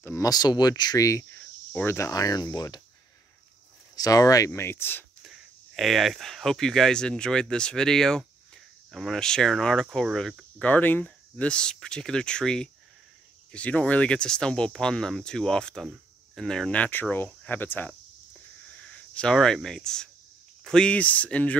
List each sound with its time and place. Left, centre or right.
0.2 s speech: left
0.9 s cricket: left
2.1 s speech: left
3.9 s speech: left
4.5 s speech: left
5.2 s speech: centre
10.6 s speech: left; by 16.7 s centre
16.7 s speech: left
18.8 s speech: centre